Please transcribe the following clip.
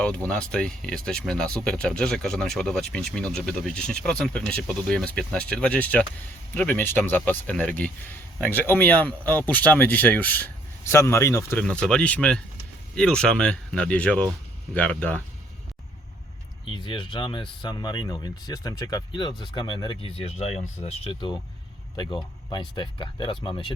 O 12 jesteśmy na Superchargerze, każe nam się ładować 5 minut, żeby dowieść 10%, pewnie się podładujemy z 15-20, żeby mieć tam zapas energii. Także opuszczamy dzisiaj już San Marino, w którym nocowaliśmy, i ruszamy nad jezioro Garda. I zjeżdżamy z San Marino, więc jestem ciekaw, ile odzyskamy energii, zjeżdżając ze szczytu tego państewka. Teraz mamy